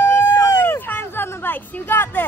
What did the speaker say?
So many times on the bikes. You got this.